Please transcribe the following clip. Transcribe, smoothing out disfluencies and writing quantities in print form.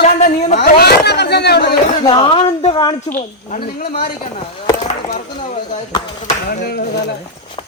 ഞാനെന്ത് കാണിച്ചു പോയി? നിങ്ങൾ മാറിക്കണ്ണ. പറക്കുന്ന.